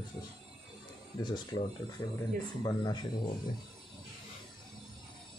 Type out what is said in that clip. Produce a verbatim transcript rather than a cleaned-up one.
This is clotted fibrin बनना शुरू हो गया।